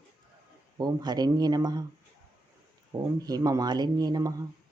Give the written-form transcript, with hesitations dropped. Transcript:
ఓం హరిణ్యే నమః. ఓం హేమమాలిన్యే నమః.